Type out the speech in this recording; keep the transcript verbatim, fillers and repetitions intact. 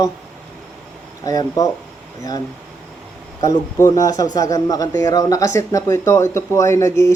Ayan po. Ayan. Kalugpo na salsagan, mga kantingero. Nakaset na po ito. Ito po ay nag.